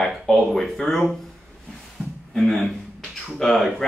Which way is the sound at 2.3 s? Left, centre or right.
Centre.